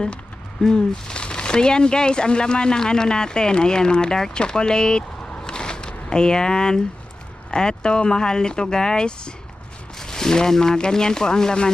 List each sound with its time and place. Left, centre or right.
0.6 s speech: left
5.4 s a sound: left
7.5 s speech: left